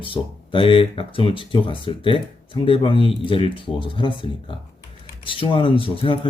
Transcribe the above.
나의 약점을 지켜갔을 때 상대방이 이 자리를 두어서 살았으니까. 치중하는 수, 생각할